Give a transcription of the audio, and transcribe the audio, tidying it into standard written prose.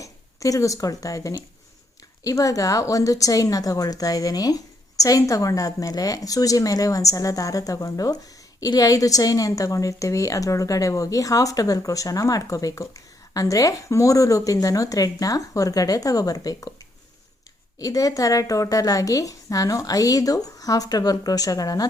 ತಿರುಗಿಸ್ಕೊಳ್ತಾ ಇದ್ದೀನಿ. ಇವಾಗ ಒಂದು ಚೈನ್ನ ತಗೊಳ್ತಾ ಇದ್ದೀನಿ. ಚೈನ್ ತಗೊಂಡಾದ್ಮೇಲೆ ಸೂಜಿ ಮೇಲೆ ಒಂದು ಸಲ ದಾರ ತಗೊಂಡು ಇಲ್ಲಿ 5 ಚೈನ್ ಏನು ತಗೊಂಡಿರ್ತೀವಿ ಅದರೊಳಗಡೆ ಹೋಗಿ ಹಾಫ್ ಡಬಲ್ ಕ್ರೋಶನ ಮಾಡ್ಕೋಬೇಕು. ಅಂದರೆ 3 ಲೂಪಿಂದನೂ ಥ್ರೆಡ್ನ ಹೊರಗಡೆ ತಗೊಬರಬೇಕು. ಇದೇ ಥರ ಟೋಟಲ್ ಆಗಿ ನಾನು 5 ಹಾಫ್ ಡಬಲ್ ಕ್ರೋಶಗಳನ್ನು.